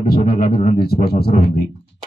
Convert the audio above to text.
సోనియా గాంధీ రుణం తీర్చుకోవాల్సిన అవసరం ఉంది.